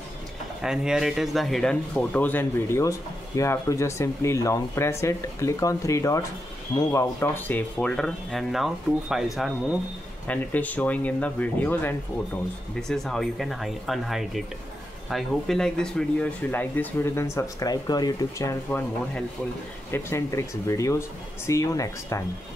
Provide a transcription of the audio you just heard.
And here it is, the hidden photos and videos. You have to just simply long press it, click on three dots, move out of save folder, and now two files are moved and it is showing in the videos and photos. This is how you can unhide it. I hope you like this video. If you like this video, then subscribe to our YouTube channel for more helpful tips and tricks videos. See you next time.